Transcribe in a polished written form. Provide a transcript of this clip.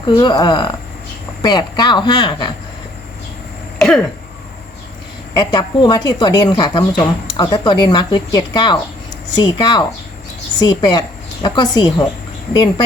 คือ895ค่ะ แอดจับคู่มาที่ตัวเด่นค่ะท่านผู้ชม เอาแต่ตัวเด่นมาคือ79 49 48 แล้วก็46เด่นไป